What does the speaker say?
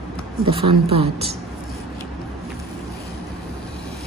The fun part.